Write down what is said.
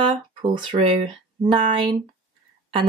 Pull through 9, and